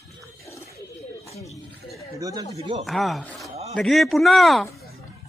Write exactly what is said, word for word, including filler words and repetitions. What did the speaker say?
Video ଚାଲିଛି, video. ହଁ, ଦେଖି ପୁନ।